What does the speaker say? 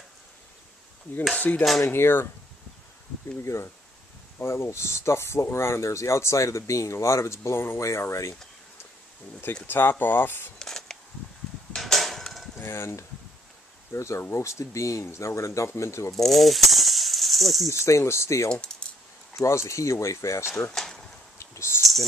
You're going to see down in here, here we get all that little stuff floating around in there is the outside of the bean. A lot of it's blown away already. I'm going to take the top off, and there's our roasted beans. Now we're going to dump them into a bowl. I like to use stainless steel. Draws the heat away faster. Just spin.